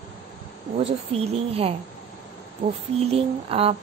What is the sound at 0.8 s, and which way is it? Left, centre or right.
Speech, right.